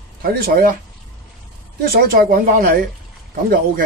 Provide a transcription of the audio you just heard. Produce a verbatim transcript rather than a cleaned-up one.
睇啲水啦，啲水再滾翻起，咁就 O K。